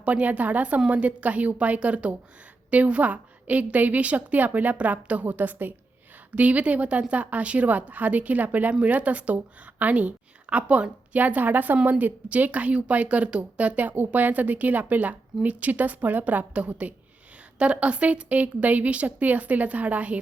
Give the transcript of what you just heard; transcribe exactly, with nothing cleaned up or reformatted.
आपण या झाडासंबंधित काही उपाय करतो तेव्हा एक दैवी शक्ती आपल्याला प्राप्त होत असते. देवी देवतांचा आशीर्वाद हा देखील आपल्याला मिळत असतो आणि आपण या झाडासंबंधित जे काही उपाय करतो तर त्या उपायांचा देखील आपल्याला निश्चितच फळं प्राप्त होते. तर असेच एक दैवी शक्ती असलेलं झाड आहे.